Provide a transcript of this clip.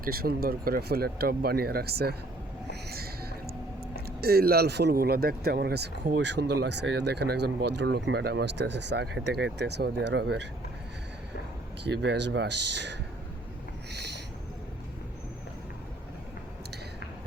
কি সুন্দর করে ফুলের টব বানিয়ে রাখছে। এই লাল ফুলগুলো দেখতে আমার কাছে খুবই সুন্দর লাগছে। এই যে দেখেন একজন ভদ্রলোক ম্যাডাম আসতেছে চা খাইতে খাইতে সৌদি আরবের, কি বেশ বাস।